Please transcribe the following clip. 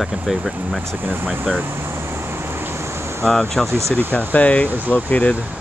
Second favorite, and Mexican is my third. Chelsea City Cafe is located